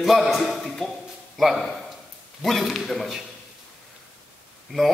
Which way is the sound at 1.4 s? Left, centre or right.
Centre.